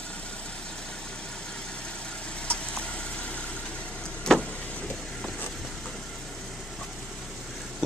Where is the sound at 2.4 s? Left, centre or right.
Left.